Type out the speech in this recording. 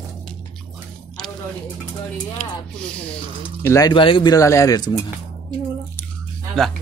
Light बालेको बिरालाले आएर हेर्छु मुखमा। ल।